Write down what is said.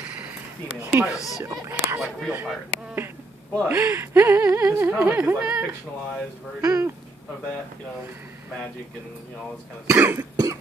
Female pirate. So bad. Like a real pirate. But this comic is like a fictionalized version of that, you know, magic and, you know, all this kind of stuff.